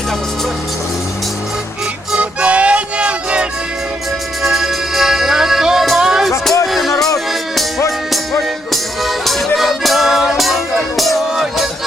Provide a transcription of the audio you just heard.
І удень, і вночі. Заходьте, народ! Заходьте, заходьте.